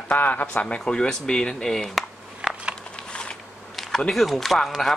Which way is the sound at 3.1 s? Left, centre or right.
Centre.